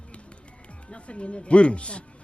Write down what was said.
Nasıl yenir? Buyurunuz.